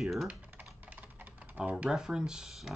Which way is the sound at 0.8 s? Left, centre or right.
Right.